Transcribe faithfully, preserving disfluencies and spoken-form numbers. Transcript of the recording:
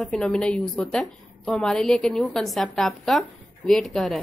Phenomena use होता है। तो हमारे लिए एक न्यू कंसेप्ट आपका वेट कर रहा है।